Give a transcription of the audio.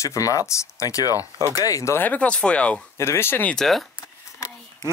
Super maat, dankjewel. Oké, dan heb ik wat voor jou. Ja, dat wist je niet, hè? Nee.